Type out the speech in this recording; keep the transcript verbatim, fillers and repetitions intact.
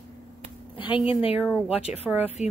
Hang in there or watch it for a few